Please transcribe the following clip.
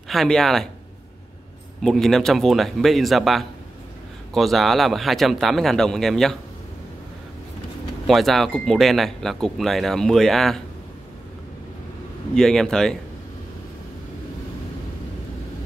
20A này, 1500V này, made in Japan, có giá là 280.000 đồng anh em nhé. Ngoài ra cục màu đen này là cục này là 10A như anh em thấy.